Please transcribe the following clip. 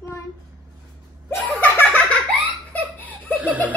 One.